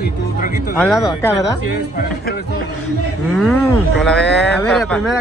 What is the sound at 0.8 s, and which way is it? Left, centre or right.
Speech, centre.